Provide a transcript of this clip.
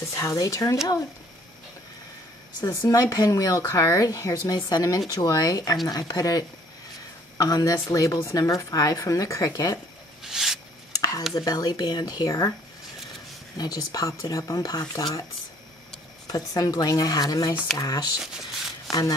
This is how they turned out. So this is my pinwheel card. Here's my Sentiment Joy, and I put it on this labels number 5 from the Cricut. It has a belly band here, and I just popped it up on Pop Dots. Put some bling I had in my stash, and then